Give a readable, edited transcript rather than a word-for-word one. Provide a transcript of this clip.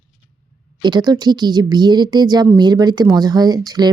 এটা তো ঠিকই যে বিয়েতে যা মেয়ের বাড়িতে মজা হয়, ছেলের।